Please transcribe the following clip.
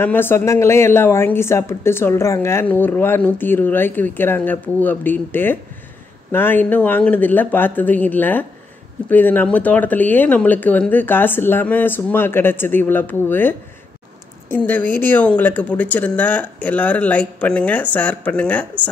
நம்ம சொந்தங்களே எல்லாம் வாங்கி சாப்பிட்டு சொல்கிறாங்க, 100 ரூபா 120 ரூபாய்க்கு விற்கிறாங்க பூ அப்படின்ட்டு. நான் இன்னும் வாங்கினதில்லை, பார்த்ததும் இல்லை. இப்போ இது நம்ம தோட்டத்துலேயே நம்மளுக்கு வந்து காசு இல்லாமல் சும்மா கிடச்சது இவ்வளோ பூவு. இந்த வீடியோ உங்களுக்கு பிடிச்சிருந்தா எல்லோரும் லைக் பண்ணுங்கள், ஷேர் பண்ணுங்கள்.